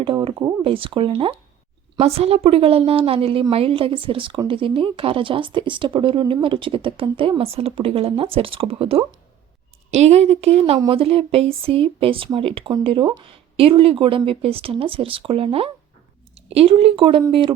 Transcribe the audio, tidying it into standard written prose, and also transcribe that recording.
ಬಿಡೋವರೆಗೂ ಬೇಯಿಸ್ಕೊಳ್ಳೋಣ. ಮಸಾಲ ಪುಡಿಗಳನ್ನು ನಾನಿಲ್ಲಿ ಮೈಲ್ಡಾಗಿ ಸೇರಿಸ್ಕೊಂಡಿದ್ದೀನಿ. ಖಾರ ಜಾಸ್ತಿ ಇಷ್ಟಪಡೋರು ನಿಮ್ಮ ರುಚಿಗೆ ತಕ್ಕಂತೆ ಮಸಾಲ ಪುಡಿಗಳನ್ನು ಸೇರಿಸ್ಕೋಬಹುದು. ಈಗ ಇದಕ್ಕೆ ನಾವು ಮೊದಲೇ ಬೇಯಿಸಿ ಪೇಸ್ಟ್ ಮಾಡಿ ಇಟ್ಕೊಂಡಿರೋ ಈರುಳ್ಳಿ ಗೋಡಂಬಿ ಪೇಸ್ಟನ್ನು ಸೇರಿಸ್ಕೊಳ್ಳೋಣ. ಈರುಳ್ಳಿ ಗೋಡಂಬಿ.